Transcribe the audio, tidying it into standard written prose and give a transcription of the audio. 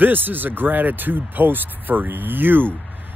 This is a gratitude post for you.